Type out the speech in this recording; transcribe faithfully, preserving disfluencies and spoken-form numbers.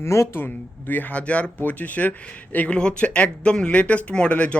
নতুন দুই হাজার পঁচিশের, এগুলো হচ্ছে একদম লেটেস্ট মডেলের।